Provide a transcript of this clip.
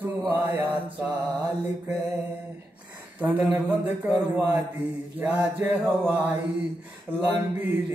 तू आया चाल के, तन बंद करवा दी जाज हवाई लंबी।